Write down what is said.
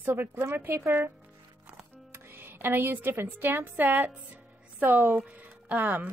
Silver glimmer paper, and I used different stamp sets. So